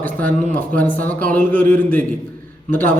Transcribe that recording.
പാകിസ്ഥാനിൽ നിന്നും അഫ്ഗാനിസ്ഥാനൊക്കെ ആളുകൾ കയറി വരും ഇന്ത്യക്ക്. എന്നിട്ട് അവർ